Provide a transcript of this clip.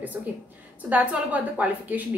Okay, so that's all about the qualification.